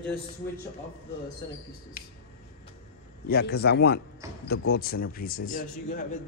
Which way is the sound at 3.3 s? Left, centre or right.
Left.